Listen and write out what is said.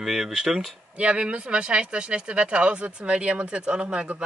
Wir bestimmt. Ja, wir müssen wahrscheinlich das schlechte Wetter aussitzen, weil die haben uns jetzt auch nochmal gewarnt.